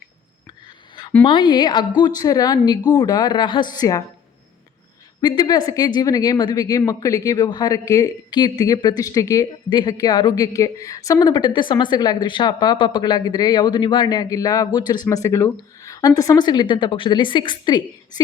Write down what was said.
ಮಾಯೆ ಅಗೋಚರ ನಿಗೂಢ ರಹಸ್ಯ. ವಿದ್ಯಾಭ್ಯಾಸಕ್ಕೆ, ಜೀವನಕ್ಕೆ, ಮದುವೆಗೆ, ಮಕ್ಕಳಿಗೆ, ವ್ಯವಹಾರಕ್ಕೆ, ಕೀರ್ತಿಗೆ, ಪ್ರತಿಷ್ಠೆಗೆ, ದೇಹಕ್ಕೆ, ಆರೋಗ್ಯಕ್ಕೆ ಸಂಬಂಧಪಟ್ಟಂತೆ ಸಮಸ್ಯೆಗಳಾಗಿದ್ದರೆ, ಶಾಪ ಪಾಪಗಳಾಗಿದ್ದರೆ, ಯಾವುದು ನಿವಾರಣೆ ಆಗಿಲ್ಲ, ಅಗೋಚರ ಸಮಸ್ಯೆಗಳು ಅಂತ ಸಮಸ್ಯೆಗಳಿದ್ದಂಥ ಪಕ್ಷದಲ್ಲಿ 63.